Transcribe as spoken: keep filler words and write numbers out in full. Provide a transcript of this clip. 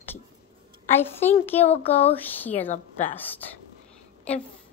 I think it will go here the best. If